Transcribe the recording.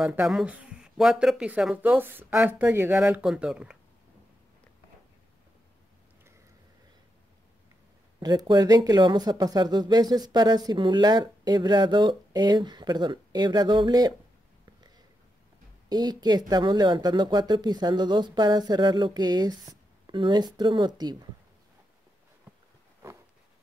Levantamos 4, pisamos 2 hasta llegar al contorno. Recuerden que lo vamos a pasar dos veces para simular hebra doble y que estamos levantando 4, pisando 2 para cerrar lo que es nuestro motivo.